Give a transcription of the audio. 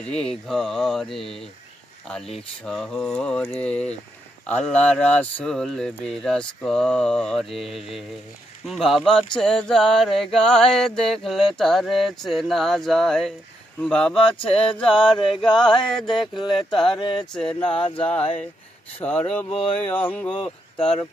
ঘরে আলিক শহরে আল্লাহ রাসুল বিরাজ করে রে। বাবা যার গায়ে দেখলে তারে চেনা যায়, বাবা যার গায়ে দেখলে তারে চেনা যায়, সর্বঙ্গ তার।